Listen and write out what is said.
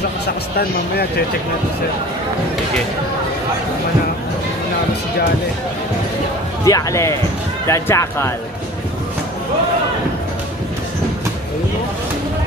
Sa Kazakhstan, mamaya check natin, sir. Sige. Manalo si Jale. Diale, the Jackal.